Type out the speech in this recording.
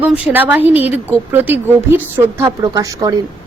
এবং সেনাবাহিনীর প্রতি গভীর শ্রদ্ধা প্রকাশ করেন।